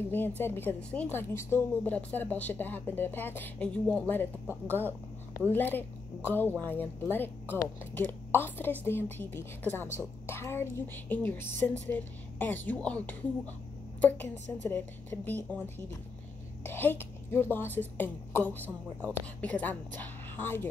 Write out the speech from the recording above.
Van said, because it seems like you're still a little bit upset about shit that happened in the past and you won't let it the fuck go. Let it go, Ryan. Let it go. Get off of this damn TV, because I'm so tired of you and your sensitive ass. You are too freaking sensitive to be on TV. Take your losses and go somewhere else, because I'm tired.